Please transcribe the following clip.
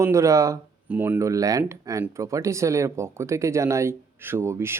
বন্ধুরা, Mondal land and property সেলের পক্ষ থেকে জানাই শুভ।